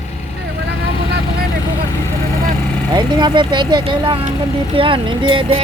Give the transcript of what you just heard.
Hindi, wala nga muna ito ngayon eh. Bukas dito na naman. Eh, hindi nga pwede. Kailangan hanggang dito yan. Hindi.